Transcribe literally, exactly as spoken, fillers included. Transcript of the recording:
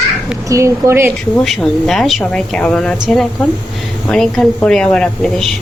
Clean করে। শুভ সন্ধ্যা, সবাই কেমন আছেন? এখন অনেকক্ষণ পরে আবার আপনাদের।